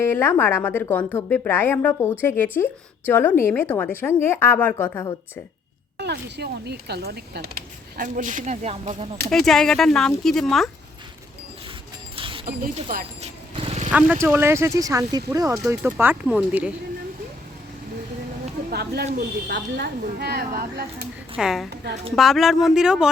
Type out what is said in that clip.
এলাম আর আমাদের গন্তব্যে প্রায় আমরা পৌঁছে গেছি। চলো নেমে তোমাদের সঙ্গে আবার কথা হচ্ছে। লাগে সে অনেক কাল, অনেক কাল। আমি বলেছি না যে আমবাগান ওখানে। এই জায়গাটার নাম কি যে মা? আমরা চলে এসেছি শান্তিপুরে অদ্বৈত পাঠ মন্দিরে। বাবলার মন্দির, বাবলার মন্দির। হ্যাঁ, বাবলার মন্দিরও।